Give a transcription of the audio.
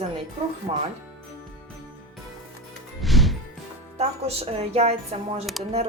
Крохмаль. Також яйця можете не